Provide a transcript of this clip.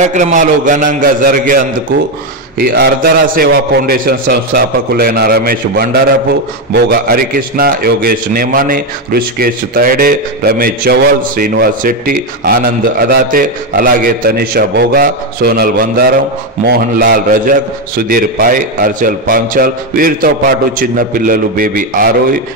కార్యక్రమాలు ఘనంగా జరిగేందుకు ఈ అర్ధరా సేవా ఫౌండేషన్ సంస్థాపకులైన రమేష్ బండారపు, భోగ హరికృష్ణ, యోగేష్ నేమాని, ఋషికేష్ తైడే, రమేష్ చవల్, శ్రీనివాస్ శెట్టి, ఆనంద్ అదాతే, అలాగే తనిషా భోగా, సోనల్ బందారం, మోహన్ లాల్ రజక్, సుధీర్ పాయ్, హర్షల్ పాంచల్, వీరితో పాటు చిన్న పిల్లలు బేబీ ఆరోయ్,